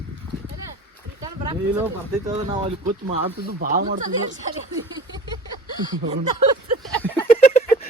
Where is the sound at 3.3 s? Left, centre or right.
Right.